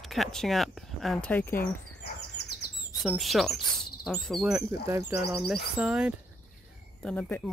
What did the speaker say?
Catching up and taking some shots of the work that they've done on this side. Done a bit more.